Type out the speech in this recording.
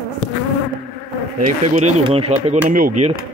Aí pegou dentro do rancho lá, pegou na melgueira.